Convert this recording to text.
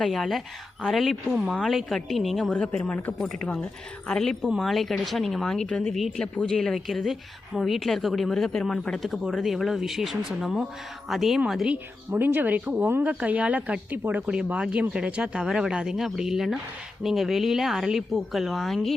கையால் அரளிப்பூ மாலை கட்டி நீங்கள் முருகப்பெருமானுக்கு போட்டுட்டு வாங்க. அரளிப்பூ மாலை கிடைச்சா நீங்கள் வாங்கிட்டு வந்து வீட்டில் பூஜையில் வைக்கிறது, வீட்டில் இருக்கக்கூடிய முருகப்பெருமான் படத்துக்கு போடுறது எவ்வளோ விசேஷம்னு சொன்னோமோ அதே மாதிரி முடிஞ்ச வரைக்கும் உங்கள் கையால் கட்டி போடக்கூடிய பாக்கியம் கிடைச்சா தவற விடாதீங்க. அப்படி இல்லைன்னா நீங்கள் வெளியில் அரளிப்பூக்கள் வாங்கி.